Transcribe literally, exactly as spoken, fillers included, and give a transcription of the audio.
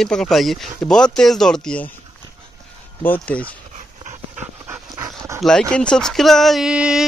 नहीं पकड़ पाएगी, ये बहुत तेज दौड़ती है, बहुत तेज। Like and subscribe.